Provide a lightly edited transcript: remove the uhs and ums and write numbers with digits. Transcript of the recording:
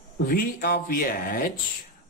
V of H.